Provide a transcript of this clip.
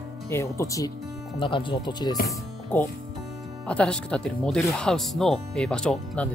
お土地、こんな感じの土地です。ここ、新しく建てるモデルハウスの場所なんです。